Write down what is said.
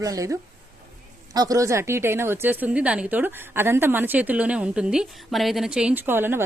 లేదు, ఒకరోజు అటు ఇటు అయినా వచ్చేస్తుంది. దానికి తోడు అదంతా మన చేతుల్లోనే ఉంటుంది. మనం ఏదైనా చేయించుకోవాలన్నా.